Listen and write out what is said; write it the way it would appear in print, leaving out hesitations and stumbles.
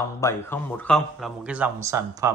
Dòng 7010 là một cái dòng sản phẩm.